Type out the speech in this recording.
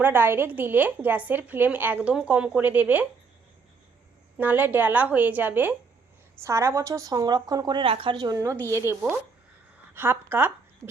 তোমরা ডাইরেক্ট দিলে গ্যাসের ফ্লেম একদম কম করে দেবে, নাহলে ডেলা হয়ে যাবে। সারা বছর সংরক্ষণ করে রাখার জন্য দিয়ে দেব হাফ কাপ।